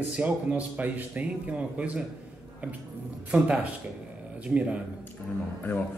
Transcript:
Que o nosso país tem, que é uma coisa fantástica, admirável. Animal, animal.